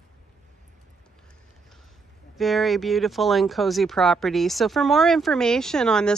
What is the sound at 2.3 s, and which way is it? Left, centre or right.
Speech, centre.